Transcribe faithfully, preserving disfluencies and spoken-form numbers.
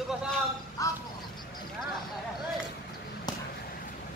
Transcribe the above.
Kosong.